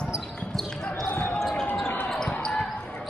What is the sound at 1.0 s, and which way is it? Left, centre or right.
Basketball bounce, left.